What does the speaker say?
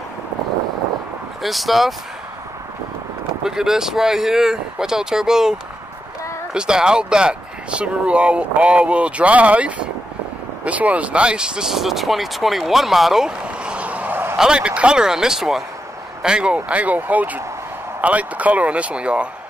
And stuff. Look at this right here. Watch out, Turbo. This is the Outback Subaru all-wheel drive. This one is nice. This is the 2021 model. I like the color on this one. I ain't gonna hold you. I like the color on this one, y'all.